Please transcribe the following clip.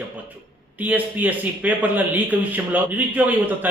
చెప్పొచ్చు. టీఎస్పీఎస్సీ పేపర్ల లీక్ విషయంలో నిరుద్యోగ యువత.